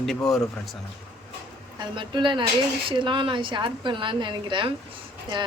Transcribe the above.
கண்டிப்பாக வரும் ஃப்ரெண்ட்ஸ். ஆனால் அது மட்டும் இல்லை, நிறைய விஷயம்லாம் நான் ஷேர் பண்ணலான்னு நினைக்கிறேன்.